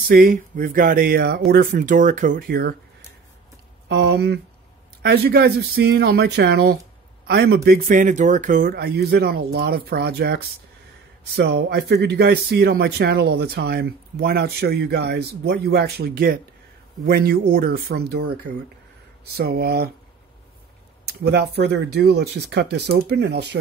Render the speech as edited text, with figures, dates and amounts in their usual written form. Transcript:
See, we've got a order from Duracoat here. As you guys have seen on my channel, I am a big fan of Duracoat. I use it on a lot of projects. So I figured you guys see it on my channel all the time. Why not show you guys what you actually get when you order from Duracoat? So without further ado, let's just cut this open and I'll show